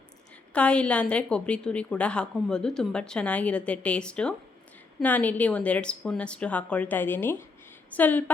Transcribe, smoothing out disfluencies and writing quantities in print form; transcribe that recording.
ಕಾಯಿ ಇಲ್ಲ ಅಂದರೆ ಕೊಬ್ಬರಿ ತುರಿ ಕೂಡ ಹಾಕೊಬೋದು, ತುಂಬ ಚೆನ್ನಾಗಿರುತ್ತೆ ಟೇಸ್ಟು. ನಾನಿಲ್ಲಿ ಒಂದೆರಡು ಸ್ಪೂನಷ್ಟು ಹಾಕ್ಕೊಳ್ತಾ ಇದ್ದೀನಿ. ಸ್ವಲ್ಪ.